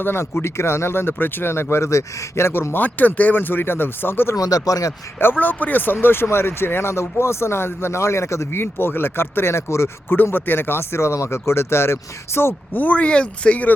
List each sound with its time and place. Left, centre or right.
0.0 s speech: left
2.8 s speech: left
4.4 s speech: left
5.2 s speech: left
10.3 s speech: left
12.7 s speech: left